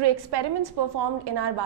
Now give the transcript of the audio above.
Through experiments performed in our